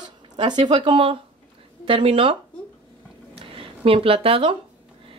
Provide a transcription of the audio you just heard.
Así fue como terminó mi emplatado.